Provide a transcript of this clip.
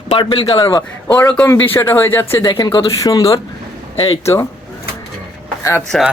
Purple colour বা ওরকম বিষয়টা হয়ে যাচ্ছে। দেখেন কত সুন্দর। এই তো, আচ্ছা।